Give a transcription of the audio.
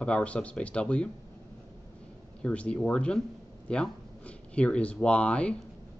Of our subspace W. Here's the origin, yeah. Here is y.